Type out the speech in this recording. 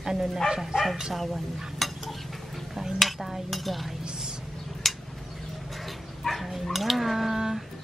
Ano na siya, sausawan na. Kain na tayo, guys. Kain na.